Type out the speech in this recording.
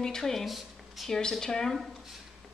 Between. Here's a term.